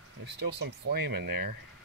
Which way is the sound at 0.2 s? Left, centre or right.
Right.